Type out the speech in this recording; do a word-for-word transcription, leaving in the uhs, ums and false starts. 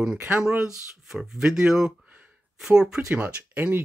Cameras, for video, for pretty much any.